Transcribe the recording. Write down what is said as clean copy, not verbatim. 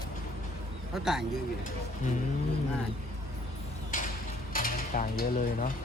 ก็ต่างเยอะอยู่นะ อืม เยอะมาก ต่างเยอะเลยเนาะ